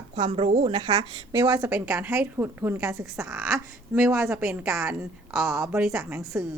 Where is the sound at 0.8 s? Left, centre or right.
Right.